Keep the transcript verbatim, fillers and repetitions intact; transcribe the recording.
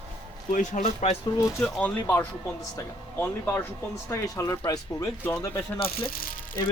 তো এই শালটার প্রাইস পড়বে হচ্ছে অনলি বারোশো পঞ্চাশ টাকা। অনলি বারোশো পঞ্চাশ টাকা এই শালটার প্রাইস পড়বে। জনতা ফ্যাশন আসলে।